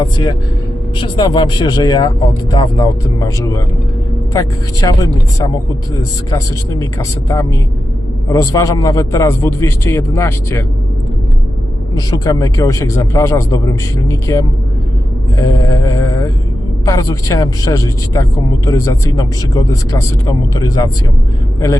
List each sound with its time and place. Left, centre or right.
0.0 s speech: centre
6.3 s speech: centre
11.9 s speech: centre